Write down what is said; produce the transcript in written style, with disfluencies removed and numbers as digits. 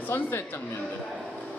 선셋 장면들.